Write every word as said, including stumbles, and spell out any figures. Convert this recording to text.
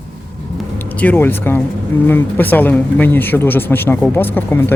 Тірольська. Писали мені, що дуже смачна ковбаска в коментарях.